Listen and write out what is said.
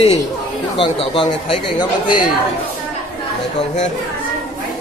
Bang ta bang thei kai ngam the. Mei tuang the.